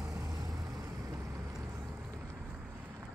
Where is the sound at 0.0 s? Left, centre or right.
Right.